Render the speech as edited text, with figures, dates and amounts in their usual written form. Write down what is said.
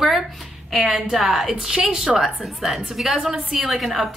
And it's changed a lot since then. So if you guys want to see like an update